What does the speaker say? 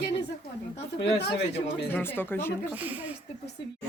Я не заходила. Тато питався, Сподіваюся, видимо, чи можна зайти. Мама Жорстока жінка. каже, ти знаєш, ти по собі.